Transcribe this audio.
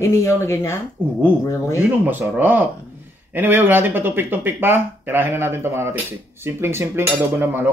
Inihaw na ganyan? Oo. Really? Yun ang masarap. Anyway, huwag natin patupik-tumpik pa. Tirahin na natin ito, mga katipsy. Simpleng-simpleng adobo na manok.